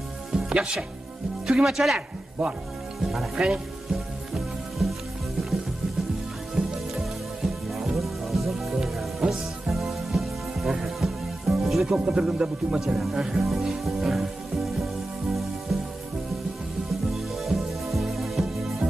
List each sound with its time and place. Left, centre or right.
0.3 s music: centre
1.5 s speech: centre
3.0 s speech: centre
3.9 s music: centre
6.5 s music: centre
12.1 s speech: centre
12.8 s music: centre
17.1 s music: centre